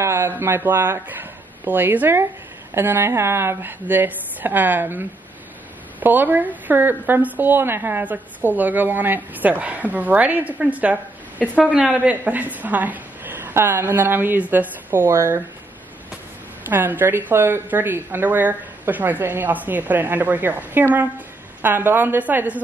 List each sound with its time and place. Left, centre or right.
0.0 s speech: right
15.0 s speech: right
16.6 s speech: right